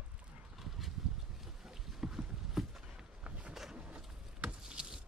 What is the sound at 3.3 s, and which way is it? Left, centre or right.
Vehicle, right.